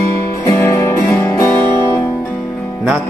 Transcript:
夏。